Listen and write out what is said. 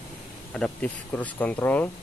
Adaptive cruise control.